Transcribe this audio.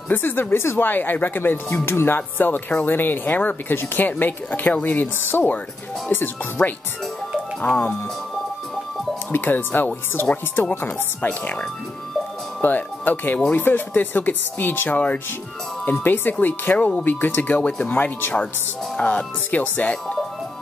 This is why I recommend you do not sell the Carolinian hammer, because you can't make a Carolinian sword. This is great. Because, oh, he's still working on the spike hammer. But, okay, when we finish with this, he'll get speed charge, and basically, Carol will be good to go with the Mighty Charge skill set.